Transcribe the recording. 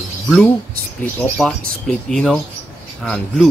Blue, split Opa, split Ino, and blue.